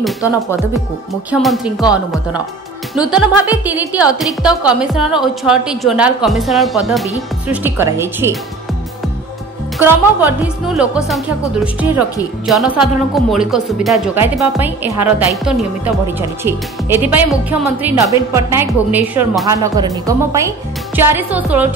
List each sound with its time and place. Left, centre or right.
1.4 s speech: centre
3.1 s a woman's voice: centre
9.8 s a woman's voice: centre